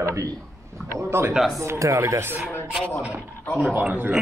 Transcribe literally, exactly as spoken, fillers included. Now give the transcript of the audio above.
Vielä viikko. Tää oli tässä. Tää oli tässä. Tulipainen työ.